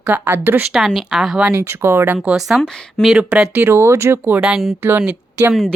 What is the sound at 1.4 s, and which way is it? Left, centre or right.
Speech, right.